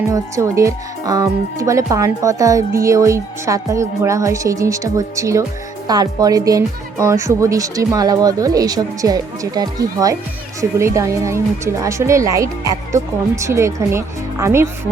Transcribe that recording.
হচ্ছে ওদের কী বলে পান পাতা দিয়ে ওই সাত পাকে ঘোরা হয়, সেই জিনিসটা হচ্ছিল। তারপরে দেন শুভদৃষ্টি, মালা বদল, এইসব যেটা আর কি হয় সেগুলোই দাঁড়িয়ে দাঁড়িয়ে হচ্ছিলো। আসলে লাইট এত কম ছিল এখানে, আমি।